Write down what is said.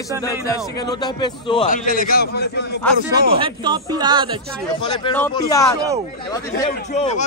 Também não. Chega em outra pessoa. A cena do rap tá uma piada, tio. Eu falei pra ele Tá uma piada. Eu avisei o Joe.